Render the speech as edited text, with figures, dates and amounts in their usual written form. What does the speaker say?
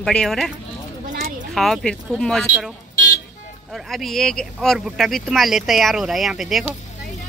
बढ़िया हो रहा है, खाओ फिर खूब मौज करो। और अभी एक और भुट्टा भी तुम्हारे लिए तैयार हो रहा है यहाँ पे, देखो।